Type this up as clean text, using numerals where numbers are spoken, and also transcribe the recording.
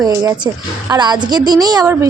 হয়ে গেছে। আর আজকের দিনেই আবার।